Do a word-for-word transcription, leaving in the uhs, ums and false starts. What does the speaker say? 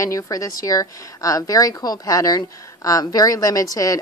New for this year. Uh, very cool pattern, um, very limited.